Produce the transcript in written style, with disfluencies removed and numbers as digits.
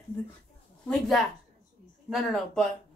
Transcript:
Like that. No, but.